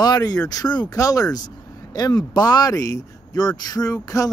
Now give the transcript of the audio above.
Embody your true colors. Embody your true colors.